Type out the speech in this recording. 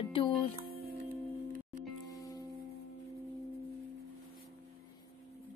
Two.